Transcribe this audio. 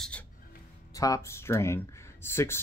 Top string, 6